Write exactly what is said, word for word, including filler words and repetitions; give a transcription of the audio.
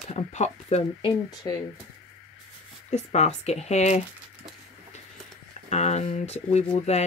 And pop them into this basket here, and we will then